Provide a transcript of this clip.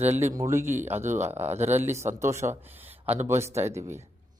ಮುಳುಗಿ ಅದರಲ್ಲಿ ಸಂತೋಷ ಅನುಭವಿಸ್ತಾ ಇದ್ದೀವಿ.